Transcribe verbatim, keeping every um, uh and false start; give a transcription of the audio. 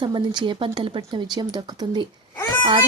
సంబంధించి ఏ పని తలపెట్టిన విజయం దక్కుతుంది. ఆదాయం.